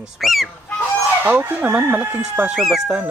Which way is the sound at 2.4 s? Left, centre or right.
Right.